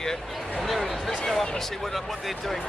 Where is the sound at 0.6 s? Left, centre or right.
Centre.